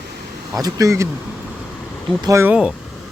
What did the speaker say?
아직도 여기 높아요.